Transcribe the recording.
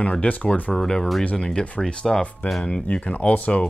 Our Discord for whatever reason and get free stuff, then you can also